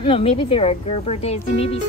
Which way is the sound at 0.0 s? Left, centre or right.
Centre.